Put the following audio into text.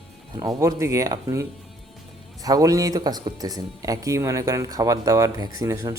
এখন অপরদিকে আপনি ছাগল নিয়েই তো কাজ করতেছেন, একই মনে করেন খাবার দাবার, ভ্যাকসিনেশন।